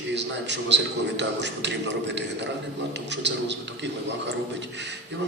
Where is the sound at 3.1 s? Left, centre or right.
Right.